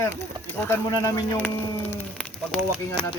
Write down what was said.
Ikutan muna namin yung pagwawakingan natin.